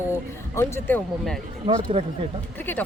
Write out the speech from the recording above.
ಅವನ ಜೊತೆ ಒಮ್ಮೊಮ್ಮೆ ಆಡ್ತೀನಿ. ನೋಡ್ತೀರಾ ಕ್ರಿಕೆಟ್? ಕ್ರಿಕೆಟ್.